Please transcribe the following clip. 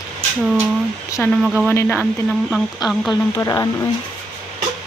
So, sana magawa ni na auntie ng uncle ng paraan. Uy.